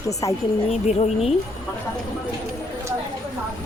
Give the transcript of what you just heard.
Cycle নিয়ে বেরোইনি।